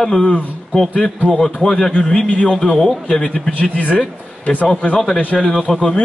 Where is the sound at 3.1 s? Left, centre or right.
Left.